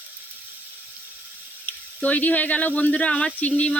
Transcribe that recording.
তৈরি হয়ে গেল বন্ধুরা আমার চিংড়ি।